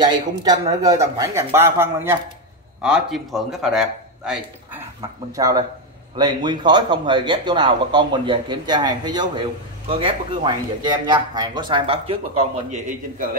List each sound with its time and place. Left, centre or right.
0.0 s a man's voice: centre
5.3 s speech: centre; by 13.4 s right